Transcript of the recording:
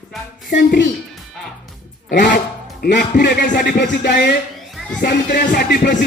संत्री. राव, नागपूर एकासाठी प्रसिद्ध आहे? संत्र्यासाठी प्रसिद्ध.